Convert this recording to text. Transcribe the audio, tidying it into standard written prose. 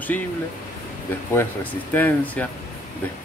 Fusible, después resistencia, después.